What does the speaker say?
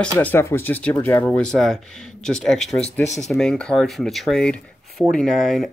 Rest of that stuff was just jibber jabber, was just extras. This is the main card from the trade, 49.